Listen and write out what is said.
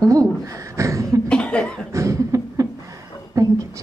Ooh. Thank you.